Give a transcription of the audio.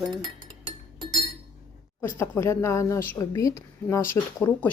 Ось так виглядає наш обід на швидку руку.